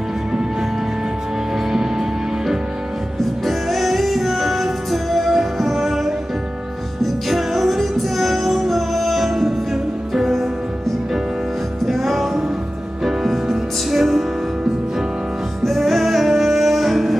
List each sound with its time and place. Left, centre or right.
1.7 s music: centre
11.8 s music: centre
15.6 s music: centre